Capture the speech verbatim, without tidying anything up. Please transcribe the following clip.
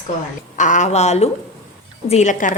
ఆవాలు, జీలకర్ర.